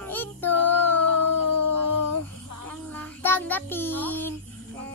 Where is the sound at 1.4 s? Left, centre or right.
Right.